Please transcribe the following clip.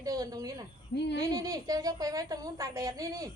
เดินตรงนี้น่ะ นี่ไง นี่นี่นี่จะยกไปไว้ตรงนู้นตากแดดนี่นี่